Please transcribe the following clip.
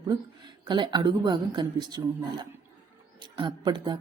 కళాయి అడుగు భాగం కనిపిస్తూ ఉండాలి. అప్పటిదాకా.